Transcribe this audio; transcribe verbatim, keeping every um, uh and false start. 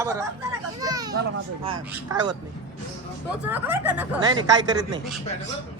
बरं. काय होत नाही. नाही नाही काय करीत नाही.